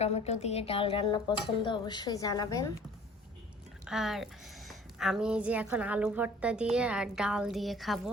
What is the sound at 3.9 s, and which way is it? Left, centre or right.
A woman's voice, centre.